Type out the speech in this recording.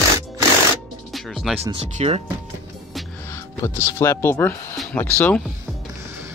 Make sure it's nice and secure. Put this flap over like so.